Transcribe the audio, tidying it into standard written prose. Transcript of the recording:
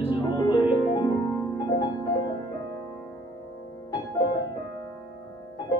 All my.